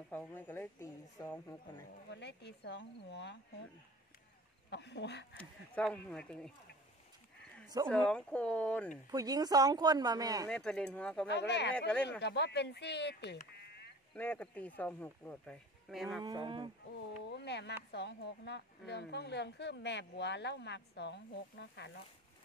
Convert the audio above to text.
เขาแม่ก็เลยตี 26 นะ โอ้ ก็เลยตีสองหัว หก สองหัว สองหัวจริง สองคน ผู้หญิงสองคนบ่แม่ แม่ไปเล่นหัวเขา แม่ก็เลย แม่ก็เลย ก็บ่เป็นสี่ติ แม่ก็ตี 26 โลดไป แม่มัก 26 โอ้ แม่มัก 26 เนาะ เรื่องของเรื่องคือแม่บัวลาวมัก 26 เนาะค่ะเนาะ